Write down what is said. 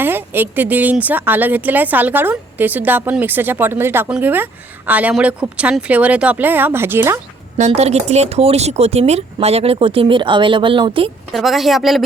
आहे. 1 ते 1.5 इंच आलं घेतलेलं आहे साल काढून, ते सुद्धा आपण मिक्सरच्या पॉटमध्ये टाकून घेऊया. आल्यामुळे खूप छान फ्लेवर येतो आपल्या या भाजीला. नंतर घेतली आहे थोडीशी कोथिंबीर. माझ्याकडे कोथिंबीर अवेलेबल नव्हती. तर बघा, हे आपल्याला.